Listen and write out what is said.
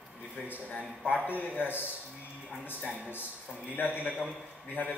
Literature. And Pattu, as we understand this from Leela Tilakam, we have a